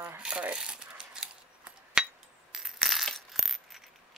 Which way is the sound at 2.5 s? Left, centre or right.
Centre.